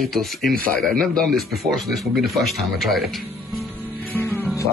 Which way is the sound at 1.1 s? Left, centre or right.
Centre.